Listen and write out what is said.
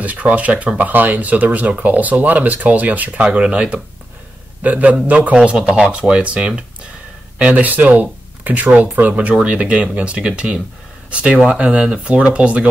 Is cross-checked from behind, so there was no call. So a lot of missed calls against Chicago tonight. The no calls went the Hawks' way, it seemed. And they still controlled for the majority of the game against a good team. And then Florida pulls the goal.